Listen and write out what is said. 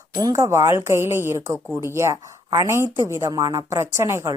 உங்க வாழ்க்கையில இருக்கக்கூடிய அனைத்து விதமான பிரச்சனைகள்.